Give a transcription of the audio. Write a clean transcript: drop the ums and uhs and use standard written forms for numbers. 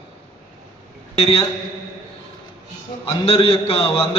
Area అందరి యొక్క.